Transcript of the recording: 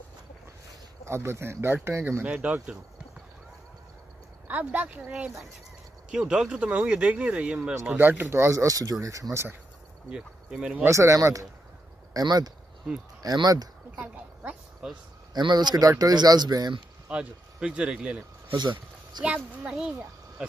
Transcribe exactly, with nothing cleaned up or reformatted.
आप बताएं, डॉक्टर हैं कि मैं? मैं डॉक्टर हूँ। आप डॉक्टर नहीं बन सकते। क्यों? डॉक्टर तो मैं हूँ, ये देख नहीं रही है मेरा मास्क। तो डॉक्टर तो आज अस जोड़े से मसर। ये ये मैंने मसर अहमद अहमद अहमद निकल गए बस बस अहमद उसके डॉक्टर is आज बेम। आज पिक्चर एक ले लें। सर या मरीज।